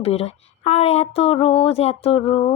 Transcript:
বেরোয়। আর এত রোদ, এত রোদ।